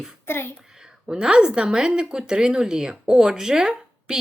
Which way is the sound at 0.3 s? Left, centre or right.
Left.